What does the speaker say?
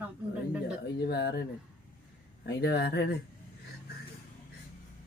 ഉണ്ട്, ഉണ്ട്, ഉണ്ട്. അതിന്റെ വേറെയാണ്, അതിന്റെ വേറെയാണ്.